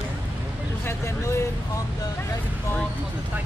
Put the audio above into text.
To have their name on the dragon boat on the.